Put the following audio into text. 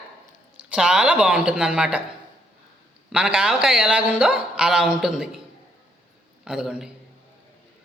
చాలా బాగుంటుంది అన్నమాట. మనకు ఆవకాయ ఎలాగుందో అలా ఉంటుంది. అదిగోండి.